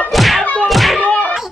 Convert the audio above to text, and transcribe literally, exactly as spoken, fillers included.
Ang bobo mo!